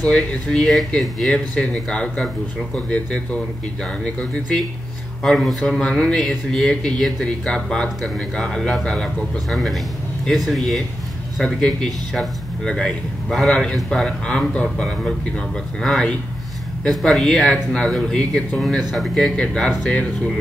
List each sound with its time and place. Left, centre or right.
0.1 s speech: centre
15.8 s speech: centre